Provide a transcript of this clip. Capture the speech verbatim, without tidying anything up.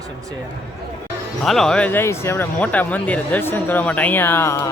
છે. હાલો, હવે જઈએ છીએ આપણે મોટા મંદિરે દર્શન કરવા માટે. અહીંયા.